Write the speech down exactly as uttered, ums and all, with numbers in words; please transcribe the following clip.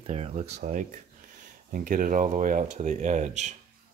There it looks like, and get it all the way out to the edge.